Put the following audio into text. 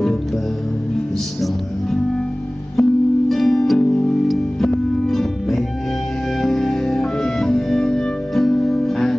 Above the storm. Marianne, I